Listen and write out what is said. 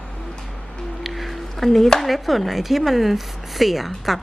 อันนี้ถ้าเล็บส่วนไหนที่มันเสียกัด